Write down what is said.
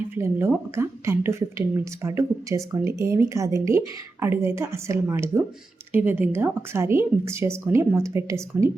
ఫ్లేమ్లో ఒక 10 to 15 minutes పాటు కుక్ చేసుకోండి. ఏమీ కాదండి, అడుగైతే అస్సలు మాడదు. ఈ విధంగా ఒకసారి మిక్స్ చేసుకొని మూత పెట్టేసుకొని.